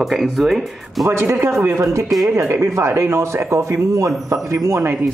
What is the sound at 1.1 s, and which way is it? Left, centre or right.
Speech, right.